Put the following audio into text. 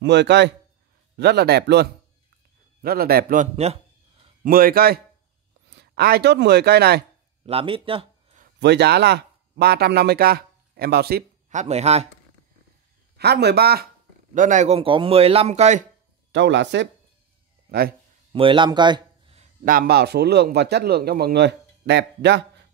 10 cây. Rất là đẹp luôn. Rất là đẹp luôn nhá. 10 cây. Ai chốt 10 cây này là mít nhá. Với giá là 350k, em bao ship. H12. H13, đơn này gồm có 15 cây trâu lá xếp. Đây, 15 cây. Đảm bảo số lượng và chất lượng cho mọi người. Đẹp nhá.